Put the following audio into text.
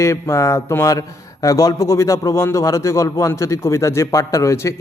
তোমার গল্প, কবিতা, প্রবন্ধ, ভারতীয় গল্প, আন্তর্জাতিক কবিতা যে পার্টটা রয়েছে।